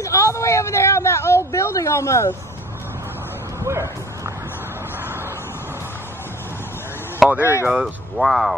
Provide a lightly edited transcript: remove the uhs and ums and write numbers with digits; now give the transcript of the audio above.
All the way over there on that old building almost. Where? Oh, there he goes. Wow.